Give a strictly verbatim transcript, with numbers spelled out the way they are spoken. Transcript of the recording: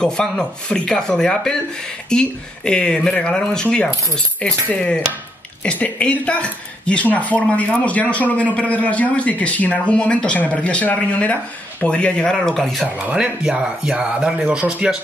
Fan, no, fricazo de Apple, y eh, me regalaron en su día pues este, este AirTag, y es una forma, digamos, ya no solo de no perder las llaves, de que si en algún momento se me perdiese la riñonera, podría llegar a localizarla, ¿vale? Y a, y a darle dos hostias.